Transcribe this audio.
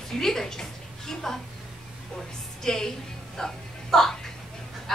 You either just keep up or stay the fuck.